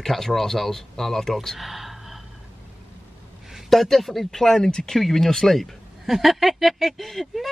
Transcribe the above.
Cats are arseholes. I love dogs. They're definitely planning to kill you in your sleep. No.